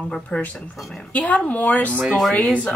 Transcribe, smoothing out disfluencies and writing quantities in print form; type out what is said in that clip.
Person from him. He had more stories.